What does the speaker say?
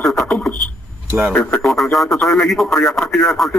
estatutos. Claro. Como te mencionaba, soy de México, pero ya a partir del próximo